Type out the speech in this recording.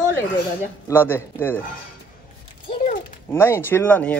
ले देगा जा। ला दे, दे दे। नहीं, छीलना नहीं है।